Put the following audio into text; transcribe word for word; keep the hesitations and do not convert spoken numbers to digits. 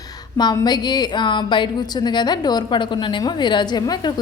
మా అమ్మాయికి బయట కూర్చుంది కదా, డోర్ పడుకున్నానేమో, విరాజ్ ఏమో ఇక్కడ.